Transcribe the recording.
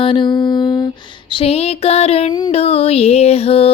శ్రీకరుండు.